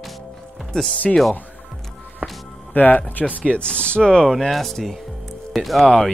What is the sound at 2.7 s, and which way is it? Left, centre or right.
Speech, left.